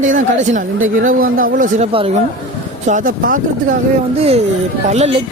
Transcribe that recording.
இன்றைக்கு தான் கடைசி நாள். இன்றைக்கு இரவு வந்து அவ்வளோ சிறப்பாக இருக்கும். ஸோ அதை பார்க்குறதுக்காகவே வந்து பல.